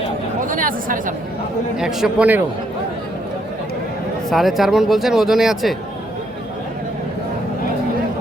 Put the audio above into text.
ওজনে আছে 4.5। 115, 4.5 মণ বলছেন, ওজনে আছে।